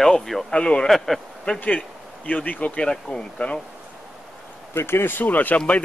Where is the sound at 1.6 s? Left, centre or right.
Left.